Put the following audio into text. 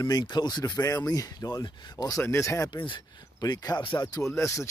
I mean, close to the family. All of a sudden this happens, but it cops out to a lesser.